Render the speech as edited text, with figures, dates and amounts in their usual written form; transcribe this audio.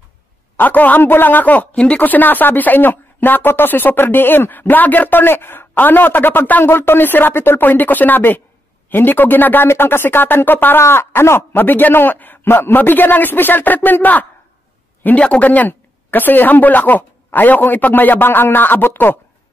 Ako, humble lang ako. Hindi ko sinasabi sa inyo na ako to si Super DM. Vlogger to ni, ano, tagapagtanggol to ni si Raffy Tulfo. Hindi ko sinabi. Hindi ko ginagamit ang kasikatan ko para, ano, mabigyan ng special treatment ba? Hindi ako ganyan. Kasi humble ako. Ayaw kong ipagmayabang ang naabot ko.